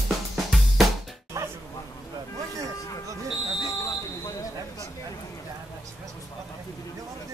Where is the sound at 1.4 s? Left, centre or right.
Right.